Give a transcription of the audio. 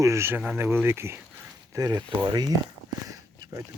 Дуже на невеликій території. Чекайте.